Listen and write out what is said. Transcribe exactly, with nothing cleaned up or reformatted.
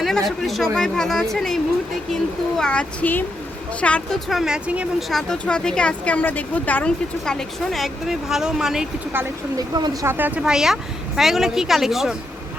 আশা করি সবাই ভালো আছেন। এই মুহূর্তে কিন্তু আছি সার্থ ছোঁয়া ম্যাচিং এবং সার্থ ছোঁয়া থেকে আজকে আমরা দেখব দারুণ কিছু কালেকশন, একদমই ভালো মানের কিছু কালেকশন দেখবো। আমাদের সাথে আছে ভাইয়া। ভাইয়াগুলো কি কালেকশন?